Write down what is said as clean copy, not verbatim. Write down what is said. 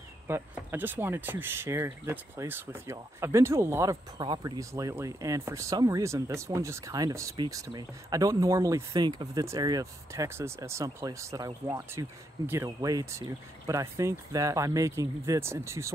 But I just wanted to share this place with y'all. I've been to a lot of properties lately, and for some reason, this one just kind of speaks to me. I don't normally think of this area of Texas as some place that I want to get away to, but I think that by making this into sort